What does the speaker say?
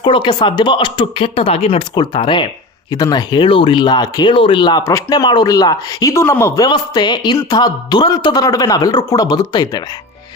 ನಡ್ಸ್ಕೊಳ್ಳೋಕೆ ಸಾಧ್ಯವೋ ಅಷ್ಟು ಕೆಟ್ಟದಾಗಿ ನಡ್ಸ್ಕೊಳ್ತಾರೆ. ಇದನ್ನ ಹೇಳೋರಿಲ್ಲ, ಕೇಳೋರಿಲ್ಲ, ಪ್ರಶ್ನೆ ಮಾಡೋರಿಲ್ಲ. ಇದು ನಮ್ಮ ವ್ಯವಸ್ಥೆ. ಇಂತಹ ದುರಂತದ ನಡುವೆ ನಾವೆಲ್ಲರೂ ಕೂಡ ಬದುಕ್ತಾ ಇದ್ದೇವೆ.